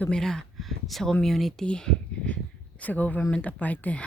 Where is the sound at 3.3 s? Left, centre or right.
Centre.